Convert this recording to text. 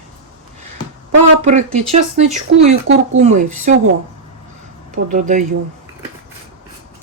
Паприки, часничку і куркуми. Всього пододаю.